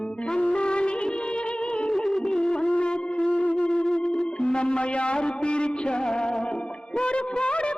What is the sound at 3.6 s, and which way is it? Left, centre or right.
Music, centre.